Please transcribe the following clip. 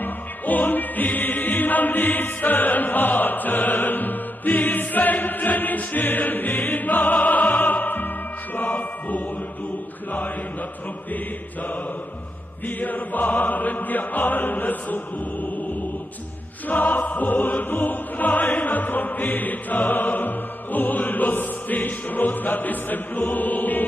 Und die ihn am liebsten hatten, die senkten ihn still hinab. Schlaf wohl, du kleiner Trompeter, wir waren dir alle so gut. Schlaf wohl, du kleiner Trompeter, du lustig Rotgardisten Blut.